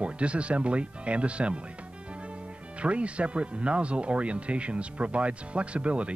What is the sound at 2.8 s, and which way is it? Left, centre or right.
Speech, right.